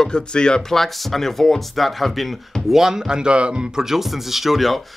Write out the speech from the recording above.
Look at the plaques and awards that have been won and produced in the studio.